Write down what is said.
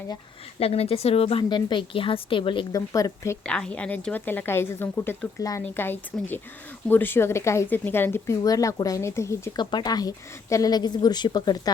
माझ्या लग्नाच्या सर्व भांड्यांपैकी हाच टेबल एकदम परफेक्ट आहे आणि अजिबात त्याला काहीच अजून कुठे तुटला आणि काहीच म्हणजे बुरशी वगैरे काहीच येत नाही, कारण ते प्युअर लाकूड आहे. नाही तर हे जे कपाट आहे त्याला लगेच बुरशी पकडतात.